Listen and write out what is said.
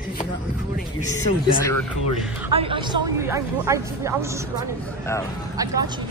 You're not recording. You're so bad at recording. I saw you. I was just running. Oh. I got you.